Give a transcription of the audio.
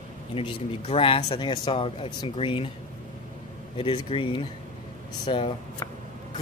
Energy's gonna be grass. I think I saw some green. It is green. So.